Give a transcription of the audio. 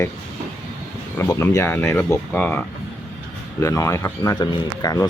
ระบบน้ำยาในระบบก็ เหลือน้อยครับ น่าจะมีการรั่ว